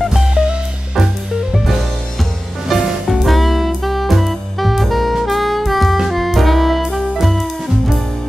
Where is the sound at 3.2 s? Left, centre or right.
Centre.